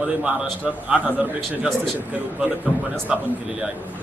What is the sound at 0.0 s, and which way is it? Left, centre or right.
A man's voice, centre.